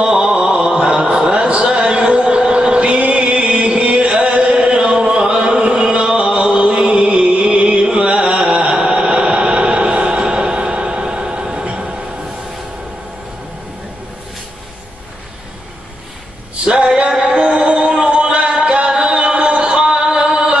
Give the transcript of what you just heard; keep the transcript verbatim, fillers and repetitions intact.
الله فسيؤتيه أجرا عظيما. سيقول لك المخلفون.